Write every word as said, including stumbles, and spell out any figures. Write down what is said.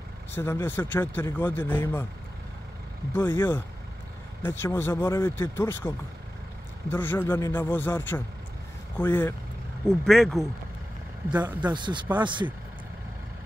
sedamdeset četiri godine ima B J. Nećemo zaboraviti turskog državljanina vozača koji je u begu da, da se spasi.